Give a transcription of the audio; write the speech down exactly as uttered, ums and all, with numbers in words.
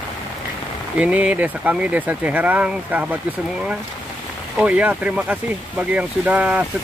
Ini desa kami, Desa Ciherang, sahabatku semua. Oh iya, terima kasih bagi yang sudah.